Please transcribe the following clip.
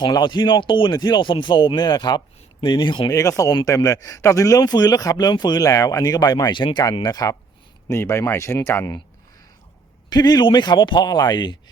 ของเราที่นอกตู้เนี่ยที่เราโทรมๆเนี่ยนะครับนี่ของเอก็โทรมเต็มเลย แต่ตอนนี้เริ่มฟื้นแล้วครับ เริ่มฟื้นแล้ว อันนี้ก็ใบใหม่เช่นกันนะครับ นี่ใบใหม่เช่นกัน พี่ๆรู้ไหมครับว่าเพราะอะไร